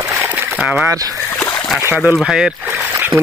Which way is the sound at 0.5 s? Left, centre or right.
Right.